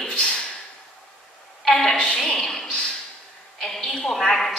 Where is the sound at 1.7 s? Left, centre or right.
Centre.